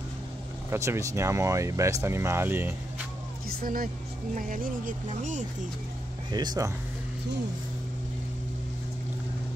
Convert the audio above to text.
Qua ci avviciniamo ai best animali. Ci sono i maialini vietnamiti. Hai visto? Sì.